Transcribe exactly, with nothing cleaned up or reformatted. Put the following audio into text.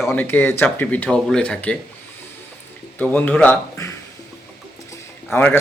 অনেকে চাপটি পিঠাও বলে থাকে। তো বন্ধুরা, আমার কাছে।